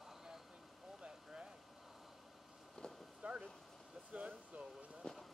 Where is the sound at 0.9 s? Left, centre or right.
Right.